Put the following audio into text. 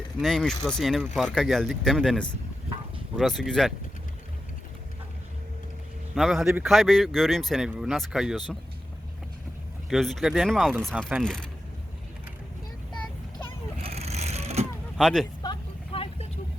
Neymiş burası? Yeni bir parka geldik değil mi Deniz? Burası güzel. Ne yapıyor? Hadi bir kay be, göreyim seni. Nasıl kayıyorsun? Gözlükleri de yeni mi aldınız hanımefendi? Hadi. Bak bu parkta çok.